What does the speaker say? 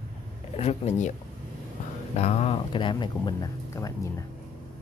Rất là nhiều. Đó, cái đám này của mình nè, các bạn nhìn nè.